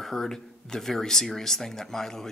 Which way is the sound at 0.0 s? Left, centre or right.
Centre.